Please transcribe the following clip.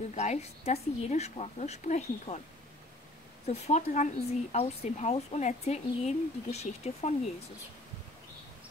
Geist, dass sie jede Sprache sprechen konnten. Sofort rannten sie aus dem Haus und erzählten jedem die Geschichte von Jesus.